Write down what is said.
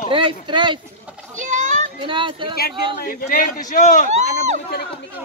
Tres, tres. Kina, 15 to shoot. Baka nabunot sa likod ni.